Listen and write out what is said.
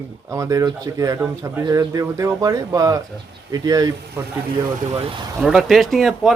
আমাদের হচ্ছে কি অ্যাটম 26,000 দিয়ে হতেও পারে বা ATI 40 দিয়ে হতে পারে। মানে ওটা টেস্টিংয়ের পরে।